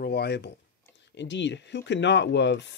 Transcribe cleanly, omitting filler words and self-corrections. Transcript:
Reliable. Indeed, who could not love